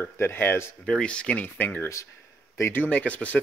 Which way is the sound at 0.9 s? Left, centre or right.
Centre.